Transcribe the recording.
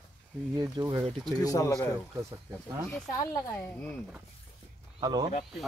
ये जो वैरायटी चाहिए वो कर सकते हैं। पिछले साल लगाया है। हेलो।